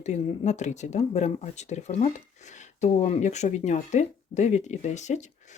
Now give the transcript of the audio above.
На 30, да? Беремо А4 формат, то якщо відняти 9 і 10,